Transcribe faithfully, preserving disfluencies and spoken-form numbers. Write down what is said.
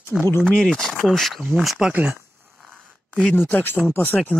Буду мерить толщиком. Вон шпакля. Видно так, что она по сраке.